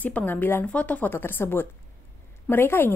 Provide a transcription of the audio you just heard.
Pengambilan foto-foto tersebut. Mereka ingin